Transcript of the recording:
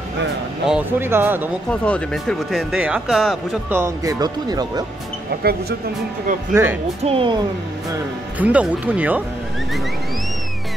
네, 안녕. 소리가 너무 커서 이제 멘트를 못했는데 아까 보셨던 게 몇 톤이라고요? 아까 보셨던 펌프가 분당 5톤을 분당 5톤이요? 네, 옮기는 펌프입니다.